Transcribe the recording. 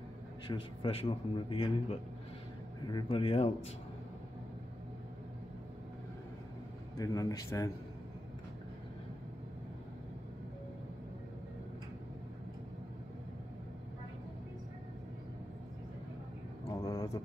She was professional from the beginning, but everybody else didn't understand. Although the